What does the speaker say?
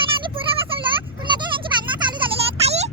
आम्ही पुरं बसवलं, लगेच यांची भांडणं चालू झालेली आहेत. ताई.